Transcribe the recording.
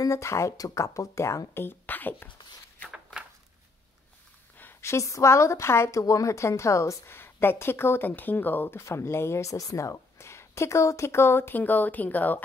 The type to gobble down a pipe. She swallowed the pipe to warm her 10 toes that tickled and tingled from layers of snow. Tickle, tickle, tingle, tingle.